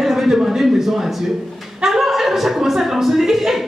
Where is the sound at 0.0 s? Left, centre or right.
Centre.